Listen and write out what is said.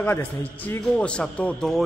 がですね、1号車と同